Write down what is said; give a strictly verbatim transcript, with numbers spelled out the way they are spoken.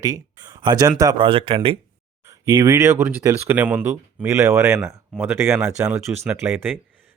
Ajanta project అండి. ఈ video గురించి తెలుసుకునే ముందు మీలో ఎవరైనా మొదటిగా నా ఛానల్ చూసినట్లయితే.